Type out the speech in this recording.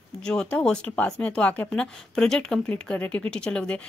जो होता है हॉस्टल पास में है, तो आके अपना प्रोजेक्ट कंप्लीट कर रहे हैं क्योंकि टीचर लोग दे।